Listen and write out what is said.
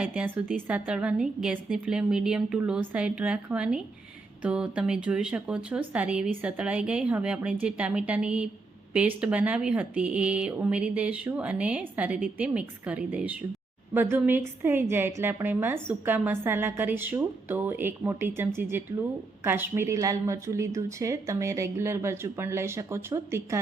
ત્યાં સુધી સાતળવાની. ગેસની flame medium to low side રાખવાની. તો તમે જોઈ શકો છો, સારી એવી સતળાઈ ગઈ. હવે આપણે જે ટામેટાની પેસ્ટ બનાવી હતી એ ઉમેરી દઈશું અને સારી રીતે મિક્સ કરી દઈશું. બધું મિક્સ થઈ જાય એટલે આપણે એમાં સૂકા મસાલા કરીશું. તો એક મોટી ચમચી જેટલું કાશ્મીરી લાલ મરચું લીધું છે. તમે રેગ્યુલર મરચું પણ લઈ શકો છો. તીખા.